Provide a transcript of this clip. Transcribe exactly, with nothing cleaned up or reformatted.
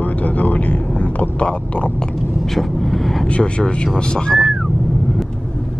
هذولي هم قطاع الطرق. شوف شوف شوف شوف الصخرة.